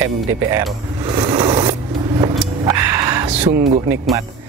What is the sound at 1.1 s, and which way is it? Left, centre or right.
Zipper, centre.